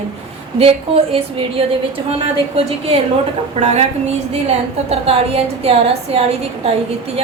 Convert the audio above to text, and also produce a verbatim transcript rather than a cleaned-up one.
دیکھو اس ویڈیو دے وچ۔ ہن آ دیکھو جی، گھیر لوٹ کپڑا گا۔ قمیض دی لینتھ ترتالی انچ تیار آ، چھیالی دی کٹائی کیتی۔